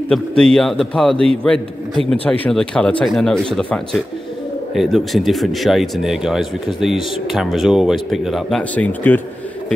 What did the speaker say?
The red pigmentation of the colour, take no notice of the fact it looks in different shades in here, guys, because these cameras always pick that up. That seems good.